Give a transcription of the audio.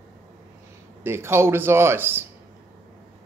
They're cold as ice.